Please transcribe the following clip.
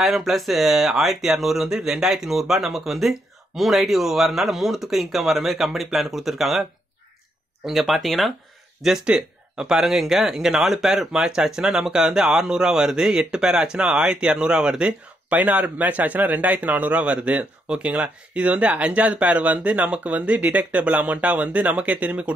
1000 plus 1200 வந்து 2100 ரூபாய் நமக்கு வந்து 3 ஐடி வரனால 3த்துக்கும் இன்கம் வர மாதிரி கம்பெனி பிளான் கொடுத்துருக்காங்க. இங்கே பார்த்தீங்கன்னா ஜஸ்ட்டு பாருங்க, இங்கே 4 பேர் மேட்ச் ஆச்சுன்னா நமக்கு வந்து 600 ரூபா வருது. 8 பேர் ஆச்சுன்னா 1200 ரூபா வருது. 16 மேட்ச் ஆச்சுன்னா 2400 ரூபா வருது. ஓகேங்களா? இது வந்து அஞ்சாவது பேர் வந்து நமக்கு வந்து டிடெக்டபிள் அமௌண்ட்டாக வந்து நமக்கே திரும்பி.